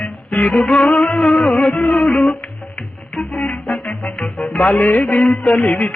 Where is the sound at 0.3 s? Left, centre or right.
Left.